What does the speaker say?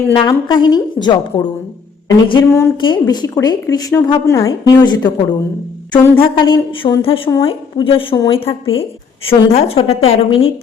নাম কাহিনী জপ করুন। নিজের মনকে বেশি করে কৃষ্ণ ভাবনায় নিয়োজিত করুন। সন্ধ্যাকালীন সন্ধ্যার সময় পূজার সময় থাকবে সন্ধ্যা 6টা 13 মিনিট।